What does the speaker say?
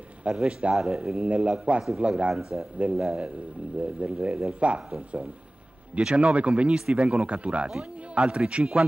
Arrestare nella quasi flagranza del fatto, insomma. 19 convegnisti vengono catturati, altri 50.